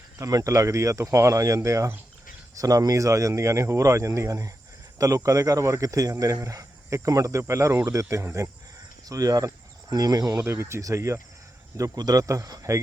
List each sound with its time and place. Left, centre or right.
0.2 s speech: right
9.0 s speech: right
10.4 s speech: right
11.8 s speech: right